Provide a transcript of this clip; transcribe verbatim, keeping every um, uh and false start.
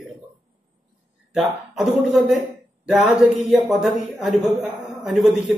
അതുകൊണ്ട് തന്നെ രാജകീയ പദവി അനുഭവ അനുവദിക്കുന്ന.